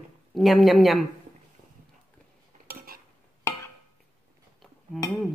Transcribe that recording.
ยำยำยำ